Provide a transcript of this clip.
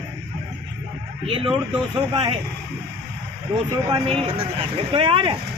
ये लोड 200 का है, 200 का नहीं ये तो यार।